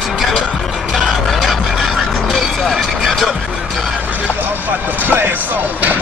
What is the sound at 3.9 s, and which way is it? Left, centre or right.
Vehicle, right.